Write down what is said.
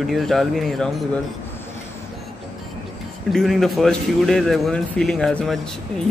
Videos डाल भी नहीं रहा हूँ because during the first few days I wasn't feeling as much.